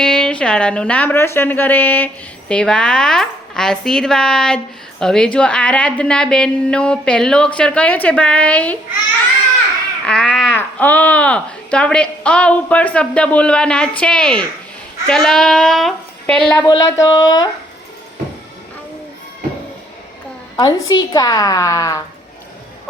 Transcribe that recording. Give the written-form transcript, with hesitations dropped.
શાળાનું નામ રોશન કરે તેવા આશીર્વાદ. હવે જો આરાધના બેનનો પહેલો અક્ષર કયો છે ભાઈ? આ અ. તો આપણે અ ઉપર શબ્દ બોલવાના છે. ચલો, પહેલા બોલો તો. અંશિકા.